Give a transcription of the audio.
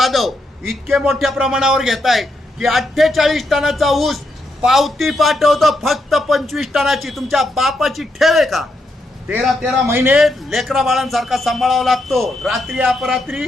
जाधव इतके मोठ्या प्रमाणावर घेताय की 48 टनाचा ऊस पावती पाठवतो फक्त 25 टनाची. तुमच्या बापाची ठेव आहे का? 13-13 महिने लेकरा बाळांसारखा सांभाळावा लागतो, रात्री अपरात्री.